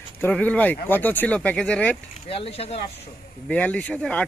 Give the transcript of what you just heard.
তো রফিকুল ভাই, কত ছিল প্যাকেজের রেট? 42,800। 42,800।